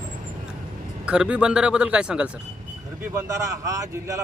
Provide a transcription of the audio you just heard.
खरबी बंधाऱ्याबद्दल काय सांगाल सर? खरबी बंधारा हा जिल्ह्याला.